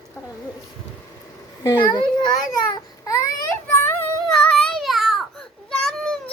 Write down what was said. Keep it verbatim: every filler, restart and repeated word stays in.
এই দেখো।